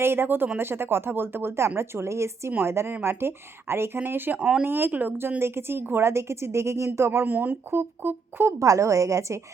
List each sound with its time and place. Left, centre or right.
0.0 s a woman's voice: right
4.4 s speech: centre
4.6 s speech: right
5.4 s a woman's voice: right
8.5 s a woman's voice: right